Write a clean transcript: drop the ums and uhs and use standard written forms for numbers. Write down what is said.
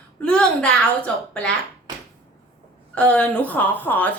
เรื่องดาวจบไปแล้ว เออหนูขอ